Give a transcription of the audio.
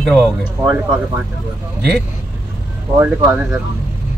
करवाओगे? कॉल लिखवा के 5 जी, कॉल लिखवा दें सर।